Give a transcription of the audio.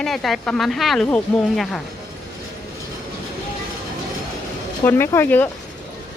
แน่ใจประมาณ5 หรือ 6 โมงเนี่ยค่ะ คนไม่ค่อยเยอะ